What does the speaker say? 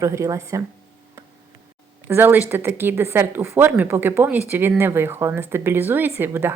Прогрілася. Залиште такий десерт у формі, поки повністю він не вихолоне, стабілізується і буде.